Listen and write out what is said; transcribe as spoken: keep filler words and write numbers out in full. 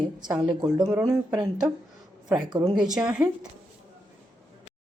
चांगले golden brown होईपर्यंत fry करून घ्यायचे आहेत.